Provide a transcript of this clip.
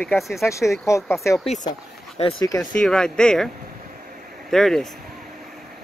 Because it's actually called Paseo Pisa, as you can see right there. There it is.